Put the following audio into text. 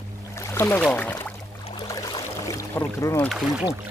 칼라가 바로 드러나 보이고.